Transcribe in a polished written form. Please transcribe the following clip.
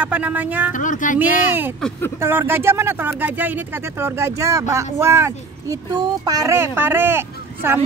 Apa namanya? Telur gajah. Mie. Telur gajah mana telur gajah? Ini katanya telur gajah, bakwan. Itu pare, pare.